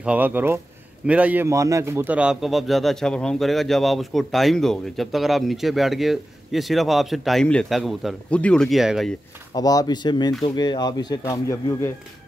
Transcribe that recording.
दिखावा करो। मेरा ये मानना है कबूतर आपका अब ज़्यादा अच्छा परफॉर्म करेगा जब आप उसको टाइम दोगे। जब तक अगर आप नीचे बैठ के, ये सिर्फ आपसे टाइम लेता है कबूतर, खुद ही उड़ के आएगा ये। अब आप इसे मेहनतों के, आप इसे कामयाबियों के।